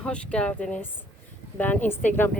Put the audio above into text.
Hoş geldiniz. Ben Instagram.